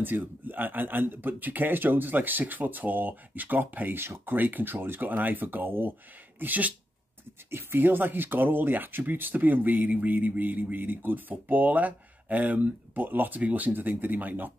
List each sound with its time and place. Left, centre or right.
0.0 s speech: right